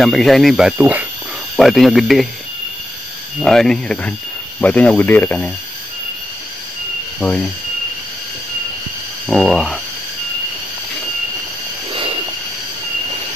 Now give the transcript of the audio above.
Samping saya ini batu, batunya gede. Nah, ini rekan, batunya gede rekan ya. Oh ini. Wah.